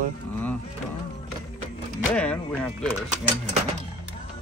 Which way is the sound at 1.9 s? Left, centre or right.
Centre.